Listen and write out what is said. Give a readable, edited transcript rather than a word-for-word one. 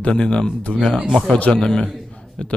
Даны нам двумя махаджанами. Это